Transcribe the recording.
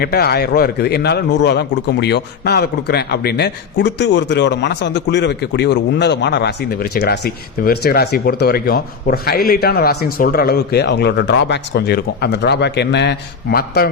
என்கிட்ட 1000 ரூபா இருக்குது, என்னால் 100 ரூபா தான் கொடுக்க முடியும், நான் அதை கொடுக்குறேன் அப்படின்னு கொடுத்து ஒருத்தரோட மனசை வந்து குளிர வைக்கக்கூடிய ஒரு உன்னதமான ராசி இந்த விருச்சிக ராசி. இந்த விருச்சிக ராசியை பொறுத்த வரைக்கும் ஒரு ஹைலைட்டான ராசின்னு சொல்ற அளவுக்கு அவங்களோட டிராபேக்ஸ் கொஞ்சம் இருக்கும். அந்த டிராபேக் என்ன, மற்றவங்க